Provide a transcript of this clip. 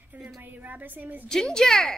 And then my rabbit's name is Ginger.